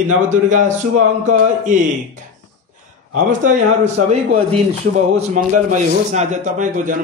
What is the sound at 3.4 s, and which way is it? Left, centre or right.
A man's voice, right.